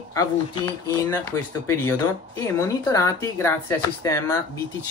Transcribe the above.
Avuti in questo periodo e monitorati grazie al sistema BTC.